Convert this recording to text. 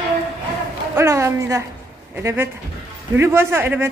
올라갑니다. 엘리베이터. 눌리보소 엘리베이터.